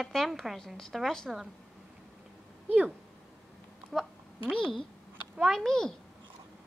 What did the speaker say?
Them presents, the rest of them. You. What? Me? Why me?